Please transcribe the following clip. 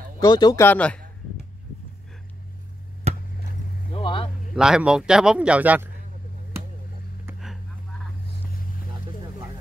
Cô chủ kênh rồi. Lại một trái bóng vào sân.